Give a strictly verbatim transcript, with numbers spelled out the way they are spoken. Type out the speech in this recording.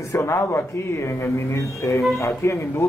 Mencionado aquí en el, en, aquí en Industria.